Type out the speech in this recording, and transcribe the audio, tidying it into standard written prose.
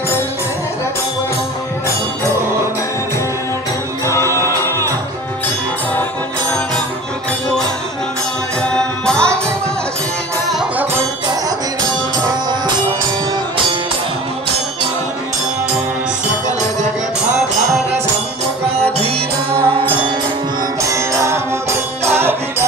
సకల జగదాధార సన్ముఖాధీరా.